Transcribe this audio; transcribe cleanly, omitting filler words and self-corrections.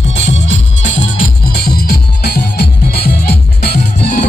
(no speech)